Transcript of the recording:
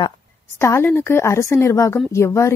ஸ்டாலினுக்கு அரசு நிர்வாகம் எவ்வாறு